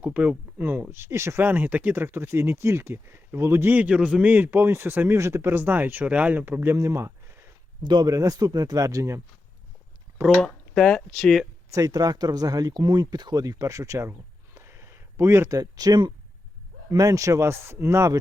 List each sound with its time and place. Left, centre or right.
0.0 s speech: right
0.6 s speech: right
1.4 s speech: right
3.7 s speech: right
5.0 s speech: right
6.7 s speech: right
8.0 s speech: right
10.4 s speech: centre
11.7 s speech: right
14.1 s a sound: right
15.4 s speech: right
16.9 s speech: right